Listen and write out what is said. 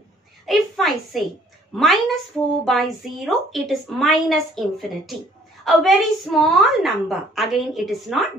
If I say minus 4 by 0, it is minus infinity. A very small number. Again, it is not